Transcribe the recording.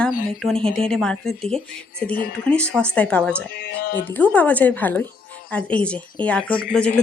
মানে একটুখানি হেঁটে হেঁটে মার্কেটের দিকে, সেদিকে একটুখানি সস্তায় পাওয়া যায়, এদিকেও পাওয়া যায় ভালোই। আর এই যে এই আখরোটগুলো যেগুলো।